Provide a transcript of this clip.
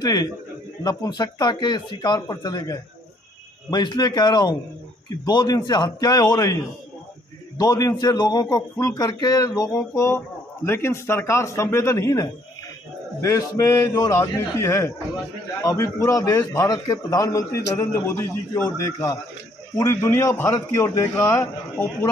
नपुंसकता के शिकार पर चले गए। मैं इसलिए कह रहा हूं कि 2 दिन से हत्याएं हो रही हैं, 2 दिन से लोगों को खुल करके लोगों को, लेकिन सरकार संवेदनहीन है। देश में जो राजनीति है, अभी पूरा देश भारत के प्रधानमंत्री नरेंद्र मोदी जी की ओर देख रहा है, पूरी दुनिया भारत की ओर देख रहा है और पूरा।